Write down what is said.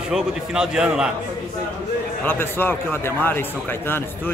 Jogo de final de ano lá. Fala pessoal, aqui é o Ademar em São Caetano, estúdio.